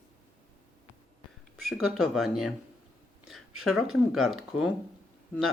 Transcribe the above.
Przygotowanie. W szerokim garnku na